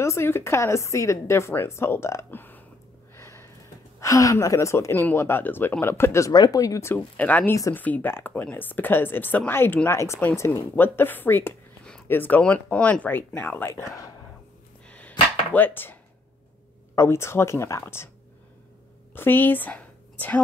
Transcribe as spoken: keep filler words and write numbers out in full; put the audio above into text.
Just so you could kind of see the difference. Hold up. I'm not gonna talk anymore about this wig. I'm gonna put this right up on YouTube, and I need some feedback on this, because if somebody do not explain to me what the freak is going on right now, like, what are we talking about? Please tell